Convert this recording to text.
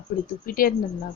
அப்படி துப்பிட்டே இருந்தோம்னா.